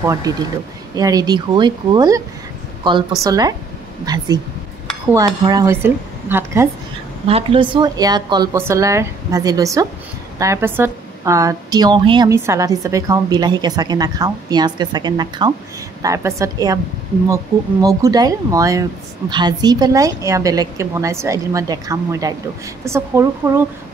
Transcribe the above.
ওপৰত দি দিলোঁ। এয়া ৰেডি হৈ গ'ল কল পচলাৰ ভাজি। সোৱাদ ভৰা হৈছিল ভাত সাজ। ভাত লৈছোঁ, এয়া কল পচলাৰ ভাজি লৈছোঁ। তাৰপাছত তিয়ঁহে আমি চালাড হিচাপে খাওঁ, বিলাহী কেঁচাকৈ নাখাওঁ, পিঁয়াজ কেঁচাকৈ নাখাওঁ। তাৰপাছত এয়া মগু দাইল মই ভাজি পেলাই এয়া বেলেগকৈ বনাইছোঁ, এদিন মই দেখাম মোৰ দাইলটো। তাৰপিছত সৰু সৰু।